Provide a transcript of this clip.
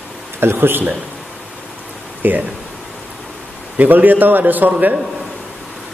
Al-husna. Ya. Jadi kalau dia tahu ada sorga,